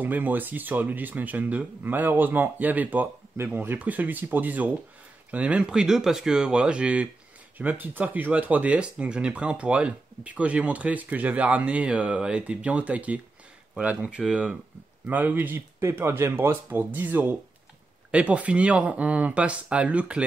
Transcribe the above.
Tombé moi aussi sur Luigi's Mansion 2. Malheureusement, il n'y avait pas. Mais bon, j'ai pris celui-ci pour 10 €. J'en ai même pris deux parce que voilà, j'ai ma petite soeur qui jouait à 3DS, donc j'en ai pris un pour elle. Et puis quand j'ai montré ce que j'avais ramené, elle était bien au taquet. Voilà, donc Mario Luigi Paper Jam Bros pour 10 €. Et pour finir, on passe à Leclerc.